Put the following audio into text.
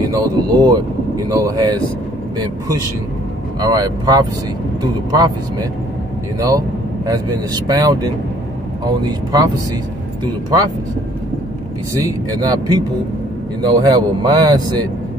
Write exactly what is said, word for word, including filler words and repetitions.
You know, the Lord, you know, has been pushing, all right, prophecy through the prophets, man. You know, has been expounding on these prophecies through the prophets. You see, and our people, you know, have a mindset.